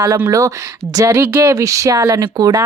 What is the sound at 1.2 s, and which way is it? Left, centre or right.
Speech, right.